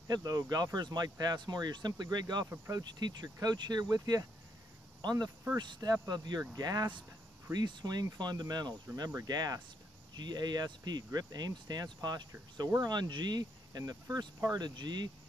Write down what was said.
Hello golfers, Mike Passmore, your Simply Great Golf Approach teacher coach here with you on the first step of your GASP pre-swing fundamentals. Remember GASP, G-A-S-P, grip, aim, stance, posture. So we're on G, and the first part of G